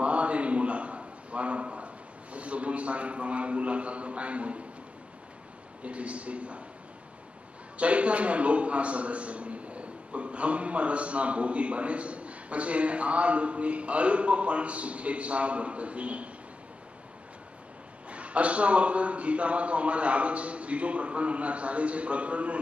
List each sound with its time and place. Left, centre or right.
0.0 s a sound: right
2.3 s a man's voice: right
5.9 s a man's voice: right
7.7 s a man's voice: right
18.1 s a man's voice: right